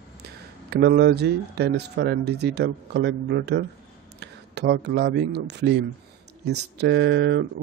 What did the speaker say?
Technology transfer and digital collaborator Thok Loving Film. Instant.